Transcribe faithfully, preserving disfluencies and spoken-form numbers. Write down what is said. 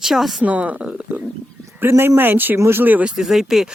Вчасно, при найменшій можливості зайти.